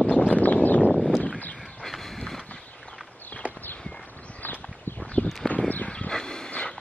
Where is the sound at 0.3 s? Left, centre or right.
Left.